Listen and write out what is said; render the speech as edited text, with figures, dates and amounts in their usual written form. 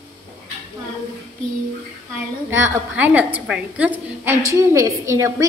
Be pilot. A pilot, very good. And do you live in a big